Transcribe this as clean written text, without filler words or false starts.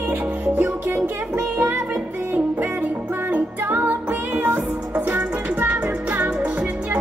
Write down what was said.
You can give me everything, ready money, dollar bills. Time can buy me flowers, and you.